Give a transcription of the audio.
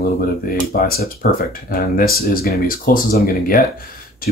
A little bit of a biceps, perfect. And this is going to be as close as I'm going to get to